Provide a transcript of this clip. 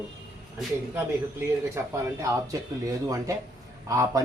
అంటే ఇంకా మీకు క్లియర్గా చెప్పాలంటే ఆబ్జెక్ట్ లేదు అంటే ఆ పని.